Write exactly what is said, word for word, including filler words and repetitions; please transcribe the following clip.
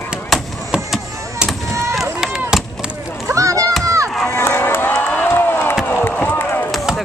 Come on, Adam!